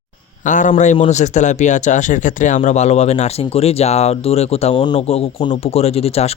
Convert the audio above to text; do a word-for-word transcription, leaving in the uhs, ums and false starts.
আর আমরা এই monosex tilapia চাষের ক্ষেত্রে আমরা ভালোভাবে নার্সিং করি, যা দূরে কোথাও অন্য কোনো পুকুরে যদি চাষ।